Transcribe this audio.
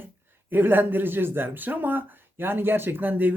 evlendireceğiz dermiş ama yani gerçekten devir.